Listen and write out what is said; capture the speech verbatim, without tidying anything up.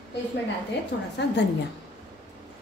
तो इसमें डालते हैं थोड़ा सा धनिया।